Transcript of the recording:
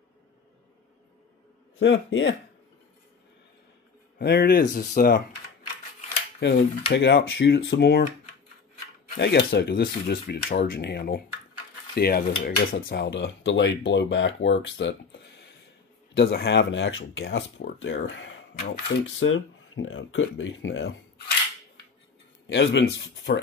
So, yeah. There it is. Just gonna take it out, shoot it some more. I guess so, because this would just be the charging handle. So yeah, I guess that's how the delayed blowback works, that it doesn't have an actual gas port there. I don't think so. No, it couldn't be. No. It has been forever.